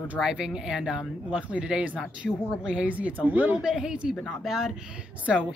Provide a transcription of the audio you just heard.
Driving, and luckily today is not too horribly hazy. It's a little bit hazy, but not bad. So.